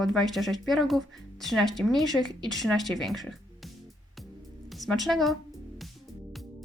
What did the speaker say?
26 pierogów, 13 mniejszych i 13 większych. Smacznego!